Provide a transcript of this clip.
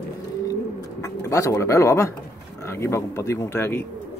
¿Qué pasa, por el pelo, papá? Aquí para compartir con ustedes aquí.